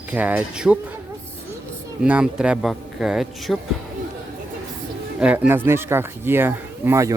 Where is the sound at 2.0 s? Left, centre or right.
Centre.